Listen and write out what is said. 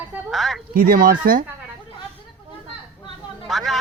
কি দিয়ে মারছে? মানে।